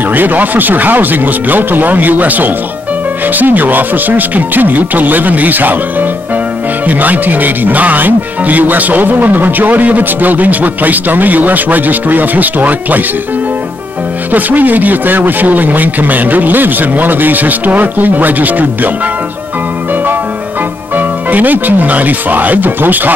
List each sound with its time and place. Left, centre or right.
0.1 s speech: right
14.3 s speech: right
20.9 s speech: right